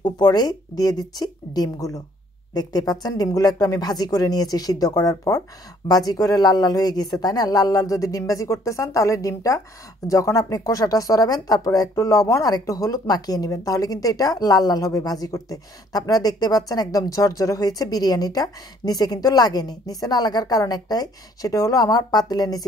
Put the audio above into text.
উপরেই দিয়ে দিচ্ছি ডিমগুলো। দেখতে পাচ্ছেন ডিমগুলো একটু আমি ভাজি করে নিয়েছি সিদ্ধ করার পর, ভাজি করে লাল লাল হয়ে গেছে, তাই না? লাল লাল যদি ডিম ভাজি করতে চান তাহলে ডিমটা যখন আপনি খোসাটা সরাবেন তারপরে একটু লবণ আর একটু হলুদ মাখিয়ে নেবেন, তাহলে কিন্তু এটা লাল লাল হবে ভাজি করতে। তা আপনারা দেখতে পাচ্ছেন একদম ঝরঝরে হয়েছে বিরিয়ানিটা, নিচে কিন্তু লাগেনি। নিচে না লাগার কারণ একটাই, সেটা হলো আমার পাতিলের নিচে।